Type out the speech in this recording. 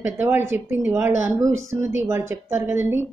పెద్దవాళ్ళు చెప్పింది, వాళ్ళు అనుభవిస్తున్నది వాళ్ళు చెప్తారు కదండి.